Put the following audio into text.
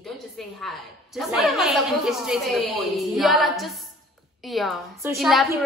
Don't just say hi. Just like hey and get straight to the point. Yeah, like just, yeah. So shy people.